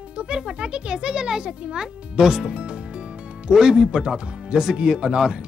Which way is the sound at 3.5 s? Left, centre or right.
Centre.